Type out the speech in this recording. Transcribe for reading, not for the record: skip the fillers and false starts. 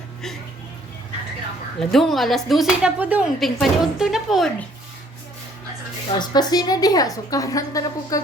Ladong, alas 12 na po dong. Ting paniudto na po. Paspasin na diha. Sukaran ta na po kag.